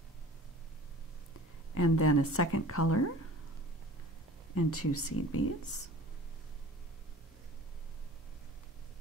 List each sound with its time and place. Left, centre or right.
1.8 s a woman's voice: left
4.6 s a woman's voice: left